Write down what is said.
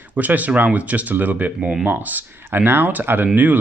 which I surround with just a little bit more moss. And now to add a new